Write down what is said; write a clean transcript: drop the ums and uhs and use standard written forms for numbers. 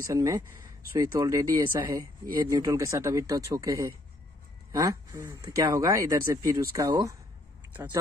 में स्विच तो ऑलरेडी ऐसा है, ये न्यूट्रल के साथ अभी टच होके है। हाँ, तो क्या होगा, इधर से फिर उसका वो।